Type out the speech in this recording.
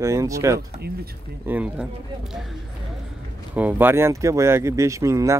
Yo endi chiqyapti. Endi chiqdi. Endi. Xo'p, variantga boyagi 5000 naqd.